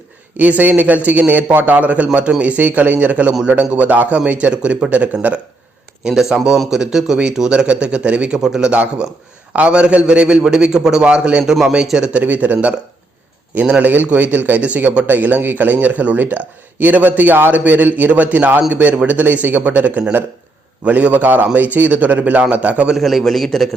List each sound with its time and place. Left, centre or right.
0.3 s speech: right
6.1 s a man's voice: centre
8.7 s speech: right
12.2 s speech: right
13.8 s speech: right
23.0 s a man's voice: centre